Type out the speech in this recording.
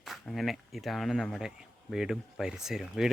അങ്ങനെ ഇതാണ് നമ്മുടെ വീടും പരിസരവും. വീട്.